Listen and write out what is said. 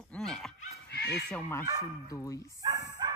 É. Esse é o macho 2.